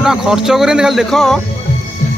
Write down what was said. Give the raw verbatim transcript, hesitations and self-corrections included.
ଖର୍ଚ୍ଚ କରି ଖାଲି ଦେଖ।